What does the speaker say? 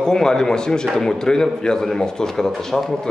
Али Масимович, это мой тренер, я занимался тоже когда-то шахматами.